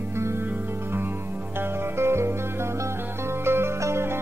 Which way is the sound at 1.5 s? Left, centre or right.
Right.